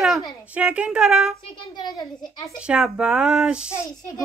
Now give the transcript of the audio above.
Second करो, second करो जल्दी से, ऐसे। शाबाश।